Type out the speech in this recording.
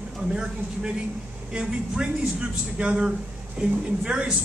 American Committee, and we bring these groups together in various